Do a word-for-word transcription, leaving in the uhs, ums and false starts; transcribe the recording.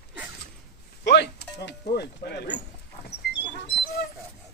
Foi? Foi. Peraí, viu?